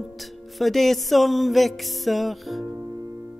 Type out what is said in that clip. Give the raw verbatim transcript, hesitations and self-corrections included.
För det som växer.